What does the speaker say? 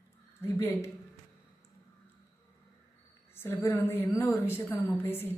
Rebate. சில பேர் வந்து என்ன ஒரு விஷயத்த நம்ம பேசிட்டு.